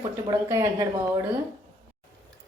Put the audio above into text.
పొట్టి బుడంకాయ అంటున్నాడు మా వాడు.